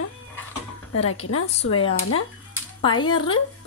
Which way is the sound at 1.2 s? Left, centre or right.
Left.